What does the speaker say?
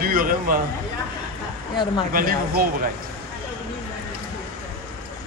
Duren, maar ik ben Ja, dat maakt niet liever uit. voorbereid.